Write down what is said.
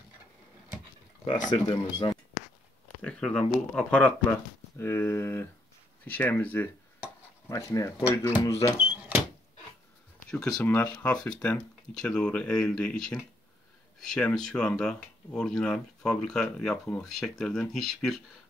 Bastırdığımızdan tekrardan bu aparatla fişeğimizi makineye koyduğumuzda şu kısımlar hafiften içe doğru eğildiği için fişeğimiz şu anda orijinal fabrika yapımı fişeklerden hiçbir